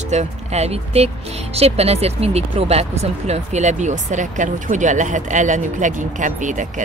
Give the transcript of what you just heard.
Elvitték, és éppen ezért mindig próbálkozom különféle bioszerekkel, hogy hogyan lehet ellenük leginkább védekezni.